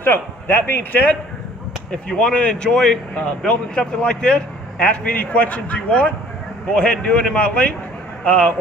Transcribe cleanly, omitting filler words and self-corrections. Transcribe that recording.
So, that being said, if you want to enjoy building something like this, ask me any questions you want. Go ahead and do it in my link.